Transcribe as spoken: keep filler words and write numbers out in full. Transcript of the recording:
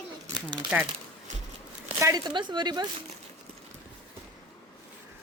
हां, काढ काढी तर बस, वरी बस.